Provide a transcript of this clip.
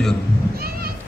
Diyorum.